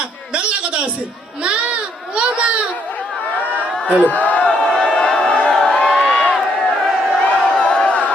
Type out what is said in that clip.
মেলা কথা আছে। মা, ও মা। হ্যালো।